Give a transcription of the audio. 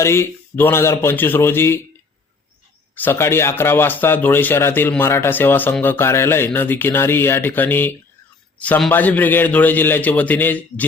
2025 रोजी सकाळी 11 वाजता धुळे शहरातील मराठा सेवा संघ कार्यालय, नदी किनारी या ठिकाणी संभाजी ब्रिगेड धुळे जिल्ह्याच्या वतीने.